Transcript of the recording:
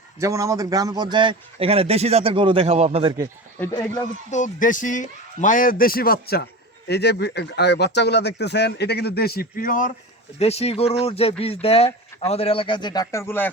যেমন আমাদের গ্রামে পর্যায়ে এখানে দেশি জাতের গরু দেখাবো আপনাদেরকে। এগুলো কিন্তু দেশি মায়ের দেশি বাচ্চা। এই যে বাচ্চাগুলা দেখতেছেন, এটা কিন্তু দেশি, পিওর দেশি গরুর যে বীজ দেয় আমাদের এলাকার যে ডাক্তারগুলো।